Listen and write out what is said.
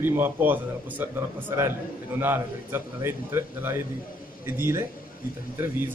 Prima posa della passerella pedonale realizzata dalla Edile, ditta di Treviso.